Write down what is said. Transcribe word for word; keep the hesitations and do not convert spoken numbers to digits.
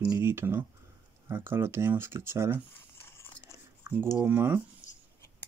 Nidito, ¿no? Acá lo tenemos que echar goma.